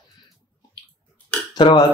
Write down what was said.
తర్వాత.